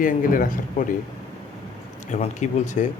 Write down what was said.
অ্যাঙ্গেলে রাখার পরে এখন কি বলছে?